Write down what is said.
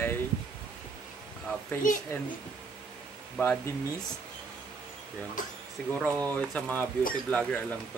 Face and body mist. Yun. Siguro sa mga beauty vlogger alam to.